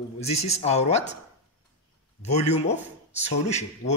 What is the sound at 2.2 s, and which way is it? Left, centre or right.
A man's voice, centre.